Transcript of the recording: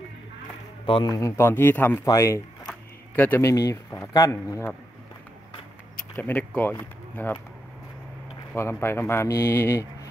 ตอนที่ทำไฟ ก็จะไม่มีฝากั้นนะครับ จะไม่ได้ก่ออิฐนะครับ พอทำไปทำมามี